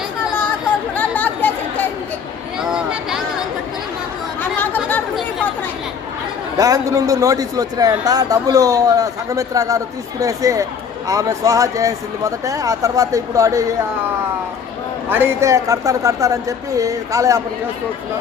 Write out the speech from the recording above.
Bank నుండి నోటీసులు వచ్చినాయంట. డబ్బులు సంఘమిత్ర గారు తీసుకునేసి ఆమె స్వాహా చేసింది మొదటే. ఆ తర్వాత ఇప్పుడు అడిగితే కడతాను కడతానని చెప్పి కాలయాపన చేస్తూ వస్తున్నారు.